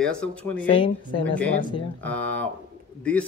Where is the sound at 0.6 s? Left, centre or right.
Centre.